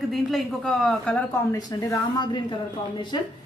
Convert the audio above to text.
దీంట్లో ఇంకొక colour combination అండి, రామా green colour combination.